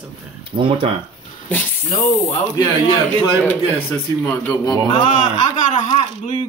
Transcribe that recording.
One more time. No, I was Yeah, play him again since he want to go one more time. I got a hot glue.